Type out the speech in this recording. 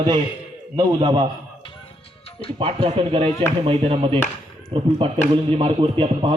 मध्ये 9 धावा. त्याची पाठराखण करायची आहे मैदानामध्ये. प्रफुल्ल पाटकर गोलंदाजी मार्कवरती आपण पाहतो.